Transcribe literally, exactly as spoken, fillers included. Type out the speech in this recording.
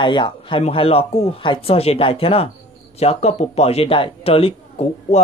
Hais một hai lò cu hais cho dễ đại thế nào chả có bộ bỏ dễ đại trở lý cú.